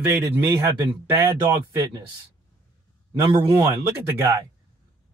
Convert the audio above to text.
Me have been bad dog fitness. Number one, look at the guy.